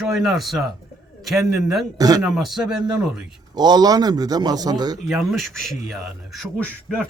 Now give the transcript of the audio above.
Oynarsa kendinden, oynamazsa benden oluyor. O Allah'ın emri değil mi Hasan dayı? O yanlış bir şey yani. Şu kuş 4